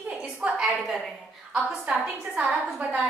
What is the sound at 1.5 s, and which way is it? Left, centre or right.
A woman's voice, centre.